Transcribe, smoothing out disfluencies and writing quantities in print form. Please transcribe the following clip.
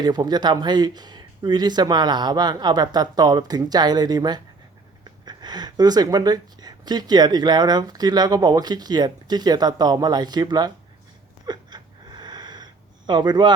เดี๋ยวผมจะทำให้ วิทิสมาหลาบ้าง เอาแบบตัดต่อแบบถึงใจเลยดีไหม รู้สึกมันขี้เกียจอีกแล้วนะคิดแล้วก็บอกว่าขี้เกียจขี้เกียจตัดต่อมาหลายคลิปแล้ว เอาเป็นว่า